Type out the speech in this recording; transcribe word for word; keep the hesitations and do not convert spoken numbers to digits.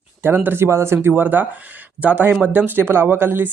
त्यानंतरची बाजार समिती वर्धा. जात आहे मध्यम स्टेपल आवक आलेली.